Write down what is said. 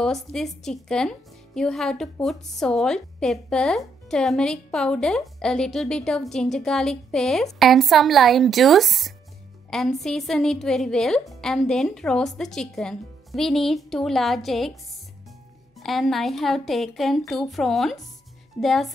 Roast this chicken, you have to put salt, pepper, turmeric powder, a little bit of ginger garlic paste and some lime juice, and season it very well and then roast the chicken. We need 2 large eggs and I have taken 2 prawns. There's